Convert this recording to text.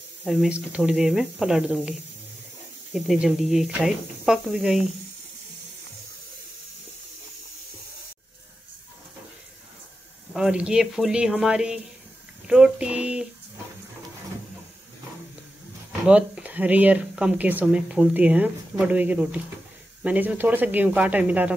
अभी मैं इसको थोड़ी देर में पलट दूंगी। इतनी जल्दी ये एक साइड पक भी गई। और ये फूली हमारी रोटी, बहुत रेयर कम केसों में फूलती है मडुए की रोटी। मैंने इसमें थोड़ा सा गेहूं का आटा मिला रखा।